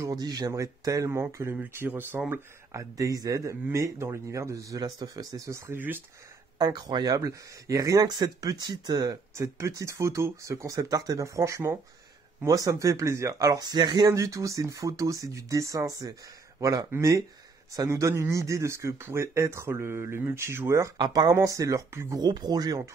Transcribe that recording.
Dit, j'aimerais tellement que le multi ressemble à DayZ, mais dans l'univers de The Last of Us. Et ce serait juste incroyable. Et rien que cette petite photo, ce concept art, et eh bien franchement, moi ça me fait plaisir. Alors c'est rien du tout, c'est une photo, c'est du dessin, c'est... Voilà, mais ça nous donne une idée de ce que pourrait être le multijoueur. Apparemment, c'est leur plus gros projet en tout.